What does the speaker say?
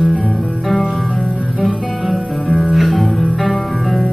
(no speech)